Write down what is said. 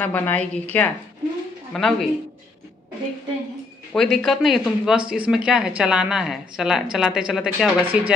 बनाएगी क्या? बनाओगी? देखते हैं। कोई दिक्कत नहीं है, तुम बस इसमें क्या है चलाना है, चलाते चलाते क्या होगा, सीज।